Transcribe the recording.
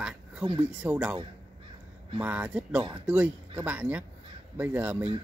Bạn không bị sâu đầu mà rất đỏ tươi các bạn nhé. Bây giờ mình.